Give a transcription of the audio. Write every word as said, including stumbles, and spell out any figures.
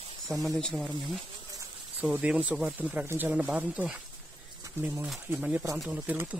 సంబంధించిన వారు మేము. సో దేవుని సువార్తను ప్రకటించాలన్న భావంతో మేము ఈ మన్య ప్రాంతంలో తిరుగుతూ.